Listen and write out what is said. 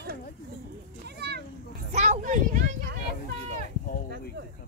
Whole week to come.